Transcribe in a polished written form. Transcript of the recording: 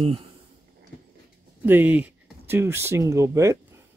The two single bed.